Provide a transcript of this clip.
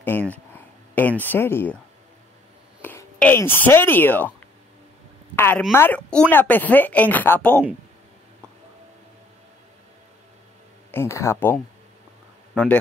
¿En serio? ¿En serio? Armar una PC en Japón. En Japón. Donde